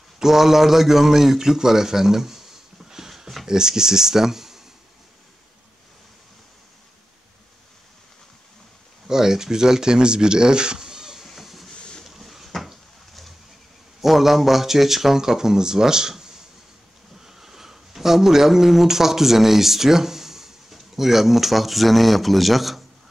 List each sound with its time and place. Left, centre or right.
0.2 s a man's voice: centre
9.0 s speech: centre
11.3 s train: centre
12.0 s a sound: centre
14.0 s speech: centre
15.1 s speech: centre
17.3 s speech: centre